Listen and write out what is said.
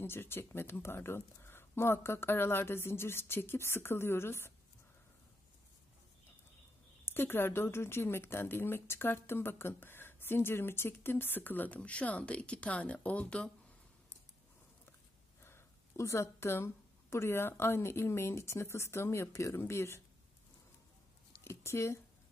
Zincir çekmedim, pardon. Muhakkak aralarda zincir çekip sıkılıyoruz. Tekrar dördüncü ilmekten de ilmek çıkarttım. Bakın zincirimi çektim, sıkıladım. Şu anda iki tane oldu. Uzattım. Buraya aynı ilmeğin içine fıstığımı yapıyorum. 1 2.